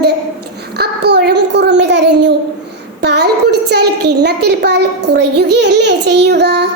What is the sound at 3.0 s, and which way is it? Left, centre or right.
A child's voice, right.